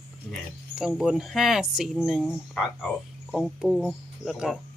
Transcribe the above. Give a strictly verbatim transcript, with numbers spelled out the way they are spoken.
แม่น ข้างบนห้าสี่หนึ่ง ตัดเอา ของปูแล้วก็